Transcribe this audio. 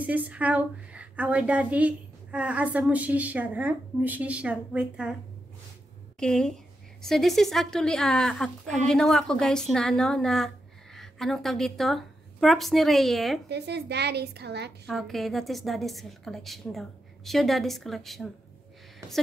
This is how our daddy as a musician, huh? Musician. Wait, huh? Okay. So this is actually ang ginawa ko, guys, na ano, na anong tawag dito? Props ni Reye. This is Daddy's collection. Okay, that is Daddy's collection daw. Show Daddy's collection. So